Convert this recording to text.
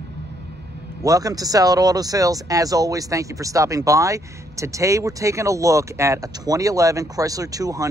Welcome to Sallet Auto Sales. As always, thank you for stopping by. Today we're taking a look at a 2011 Chrysler 200.